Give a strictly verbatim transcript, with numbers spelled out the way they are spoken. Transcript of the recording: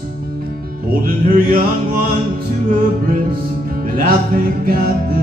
Holding her young one to her breast, but I thank God.